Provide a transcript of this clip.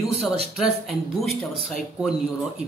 Reduce our stress and boost our psycho-neuro.